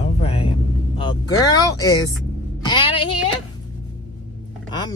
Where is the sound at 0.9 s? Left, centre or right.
Centre.